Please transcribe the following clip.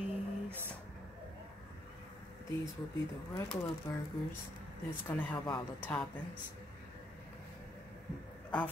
These will be the regular burgers that's gonna have all the toppings. I